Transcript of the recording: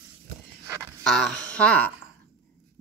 Aha!